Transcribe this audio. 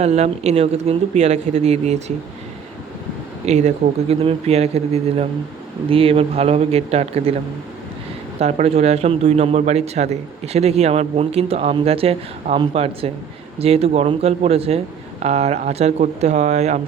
আনলাম, এনে ওকে কিন্তু পেয়ারা খেতে দিয়ে দিয়েছি। এই দেখো, ওকে কিন্তু আমি পেয়ারা খেতে দিয়ে দিলাম, দিয়ে এবার ভালোভাবে গেটটা আটকে দিলাম। তারপরে চলে আসলাম 2 নম্বর বাড়ির ছাদে। এসে দেখি আমার বোন কিন্তু আম গাছে আম পাড়ছে। যেহেতু গরমকাল পড়েছে আর আচার করতে হয়, আম।